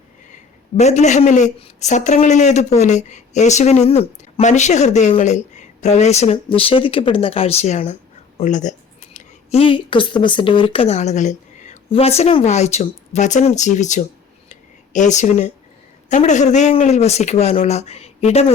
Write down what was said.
ബത്ലഹേമിലെ സത്രങ്ങളിലേതുപോലെ യേശുവിനിന്നും മനുഷ്യഹൃദയങ്ങളിൽ പ്രവേശനം നിഷേധിക്കപ്പെടുന്ന കാഴ്ചയാണ് ഉള്ളത്. ഈ ക്രിസ്തുമസിന്റെ ഒരുക്ക നാളുകളിൽ വചനം വായിച്ചും വചനം ജീവിച്ചും യേശുവിന് നമ്മുടെ ഹൃദയങ്ങളിൽ വസിക്കുവാനുള്ള ഇടം.